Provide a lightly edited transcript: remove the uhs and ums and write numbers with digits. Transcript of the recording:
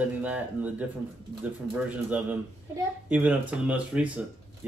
That and the different versions of him, even up to the most recent.